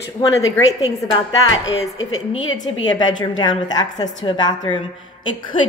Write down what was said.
One of the great things about that is if it needed to be a bedroom down with access to a bathroom, it could